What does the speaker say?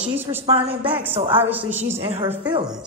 She's responding back, so obviously she's in her feelings.